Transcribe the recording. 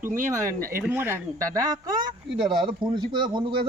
তুমি এইটো মোৰ দাদা আকৌ। কি দাদা? এইটো ফোন ৰিচিভ কৰি ফোনটো কৰি।